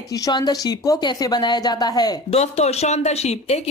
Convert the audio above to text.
कि Shaun the sheep को कैसे बनाया जाता है। दोस्तों, Shaun the sheep एक